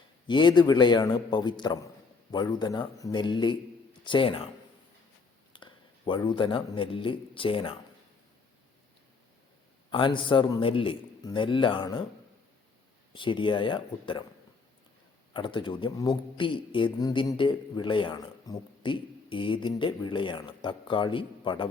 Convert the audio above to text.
ഏത് വിളയാണ് പവിത്രം? വഴുതന, നെല്ല്, ചേന. വഴുതന, നെല്ല്, ചേന. ആൻസർ നെല്ല്. നെല്ലാണ് ശരിയായ ഉത്തരം. അടുത്ത ചോദ്യം, മുക്തി എന്തിന്റെ വിളയാണ്? മുക്തി ഏതിന്റെ വിളയാണ്? തക്കാളി, പടവലം.